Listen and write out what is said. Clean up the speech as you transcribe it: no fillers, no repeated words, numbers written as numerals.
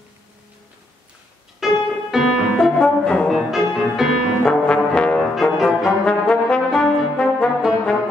(no speech)